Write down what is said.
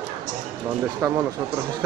Donde estamos nosotros.